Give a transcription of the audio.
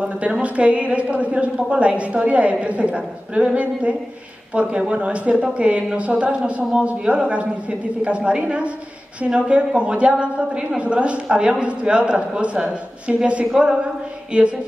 Donde tenemos que ir es por deciros un poco la historia de 13 grados, brevemente, porque bueno, es cierto que nosotras no somos biólogas ni científicas marinas, sino que, como ya avanzó Tris, nosotras habíamos estudiado otras cosas. Silvia es psicóloga y yo soy